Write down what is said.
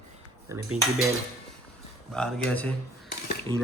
અને પિંકીબેન બહાર ગયા છે.